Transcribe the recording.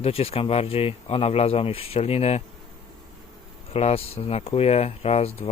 Dociskam bardziej, ona wlazła mi w szczeliny. Chlas, znakuję. Raz, dwa.